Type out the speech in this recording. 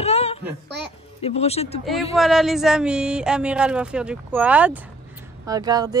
Ouais. Les brochettes. Et voilà les amis, Amira elle va faire du quad. Regardez.